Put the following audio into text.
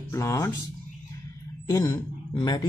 Plants in.